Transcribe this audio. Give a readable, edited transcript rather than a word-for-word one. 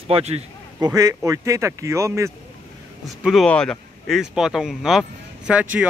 Pode correr 80 km por hora. Eles botam 9, 7.